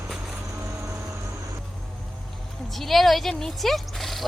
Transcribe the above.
ঝিলের ওই যে নিচে।